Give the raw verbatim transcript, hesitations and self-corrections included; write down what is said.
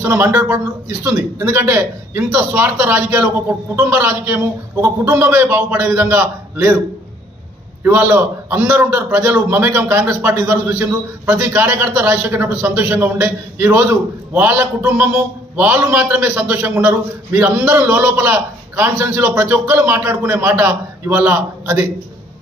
Hundred percent ఇస్తుంది. ఎందుకంటే ఇంత స్వార్థ రాజకీయాలు, ఒక కుటుంబ రాజకీయము, ఒక కుటుంబమే బాగుపడే విధంగా లేదు. ఇవాళ అందరూ ఉంటారు ప్రజలు మమేకం కాంగ్రెస్ పార్టీ ఇదివరకు చూసిండ్రు. ప్రతి కార్యకర్త రాజశేఖర్ సంతోషంగా ఉండే, ఈరోజు వాళ్ళ కుటుంబము వాళ్ళు మాత్రమే సంతోషంగా ఉన్నారు. మీరందరూ లోపల కాన్స్టిట్యున్సీలో ప్రతి ఒక్కరు మాట్లాడుకునే మాట ఇవాళ అదే.